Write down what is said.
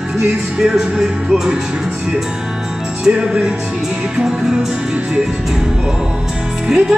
К неизбежной той черте, где найти, как разглядеть его. Скрыто.